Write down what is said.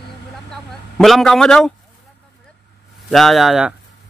15 công hả chú? Dạ dạ dạ.